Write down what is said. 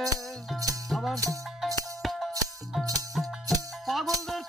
আবার পাগলদের।